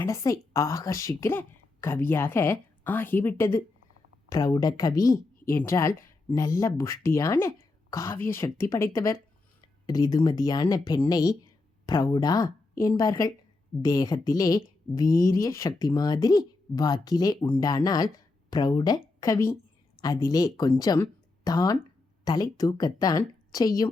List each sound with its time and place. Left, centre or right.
0.0 s speech: centre
8.5 s speech: left
8.8 s speech: centre